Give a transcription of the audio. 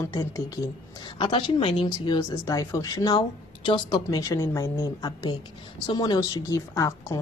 Content again. Attaching my name to yours is dysfunctional. Just stop mentioning my name, I beg. Someone else should give her.